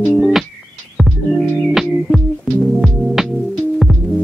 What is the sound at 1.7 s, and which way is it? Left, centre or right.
Music, centre.